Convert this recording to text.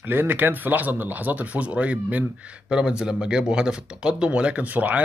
لأن كان في لحظة من اللحظات الفوز قريب من بيراميدز لما جابوا هدف التقدم، ولكن سرعان.